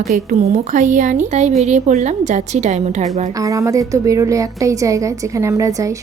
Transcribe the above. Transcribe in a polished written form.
একটু মোমো খাইয়ে আনি, তাই বেরিয়ে পড়লাম, যাচ্ছি ডায়মন্ড হারবার। আর আমাদের তো বেরোলে একটাই জায়গায় যেখানে আমরা যাই।